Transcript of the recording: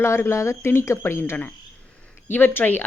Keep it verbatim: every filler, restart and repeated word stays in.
வரலாறுகளாக திணிக்கப்படுகின்றன. இவற்றை.